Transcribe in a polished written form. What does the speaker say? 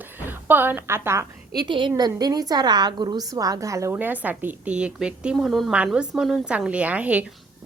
पण आता इथे नंदिनीचा राग रुसवा घालवण्यासाठी ती एक व्यक्ती म्हणून, माणूस म्हणून चांगली आहे.